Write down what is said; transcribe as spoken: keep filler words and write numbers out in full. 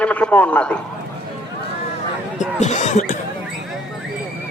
నిమిషము ఉన్నది.